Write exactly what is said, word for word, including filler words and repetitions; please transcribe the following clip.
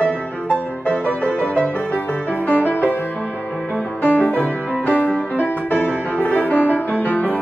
(no speech)